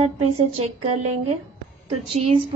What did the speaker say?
Minute में इसे check कर लेंगे। तो चीज़।